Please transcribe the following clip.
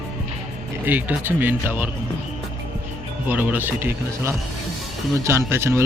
এইটা হচ্ছে main tower, কোনো বড় বড় সিটি এখানে সালা কোনো জান পেহচান।